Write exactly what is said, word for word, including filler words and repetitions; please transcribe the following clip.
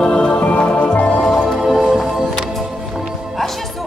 Aš esu.